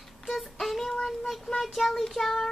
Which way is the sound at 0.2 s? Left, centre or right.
Centre.